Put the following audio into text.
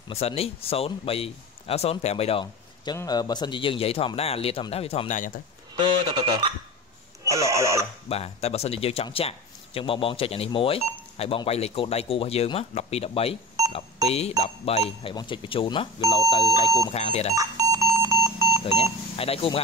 ម៉ាស៊ីននេះ0 3 0 5 3ដងអញ្ចឹងបើសិនជាយើងនិយាយធម្មតាលាតធម្មតាវាធម្មតាអញ្ចឹងទៅទៅទៅទៅអឡអឡអឡបាទតែបើសិនជាយើងចង់ចាក់អញ្ចឹងបងចុចអានេះមួយហើយបងវាយលេខកូដដៃគូរបស់យើងមក12 13 12 13ហើយបងចុចបញ្ជូនមកវាលោតទៅដៃគូម្ខាងទៀតហើយឃើញទេហើយដៃគូម្ខាង។